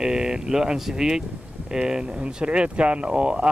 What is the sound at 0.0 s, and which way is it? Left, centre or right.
Speech, centre.